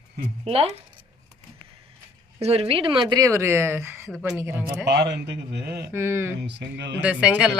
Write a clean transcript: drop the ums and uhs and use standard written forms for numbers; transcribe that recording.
இல்லை, இது ஒரு வீடு மாதிரியே ஒரு இது பண்ணிக்கிறாங்க. பாறை இருந்துக்குது. செங்கல். இந்த செங்கல்.